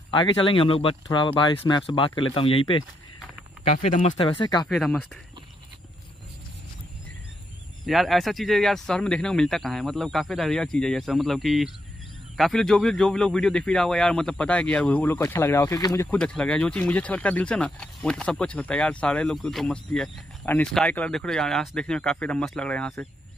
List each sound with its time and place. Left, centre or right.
0.1 s speech: centre
4.6 s speech: centre
7.8 s speech: centre